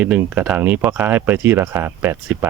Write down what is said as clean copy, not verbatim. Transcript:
นิดนึงกระถางนี้พ่อค้าให้ไปที่ราคา 80 บาท